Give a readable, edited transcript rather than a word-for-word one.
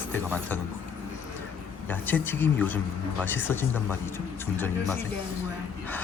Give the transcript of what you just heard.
때가 많다는 거. 야채 튀김이 요즘 맛있어진단 말이죠. 점점 입맛에. 되는 거야.